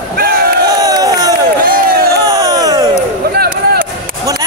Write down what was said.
หมดแล้วหมดแล้ว